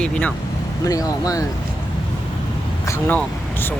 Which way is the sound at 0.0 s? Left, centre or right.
Left.